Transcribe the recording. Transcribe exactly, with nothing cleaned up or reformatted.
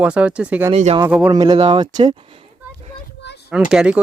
বসা হচ্ছে সেখানেই জামা কাপড় মেলে দেওয়া হচ্ছে, কারণ ক্যারি।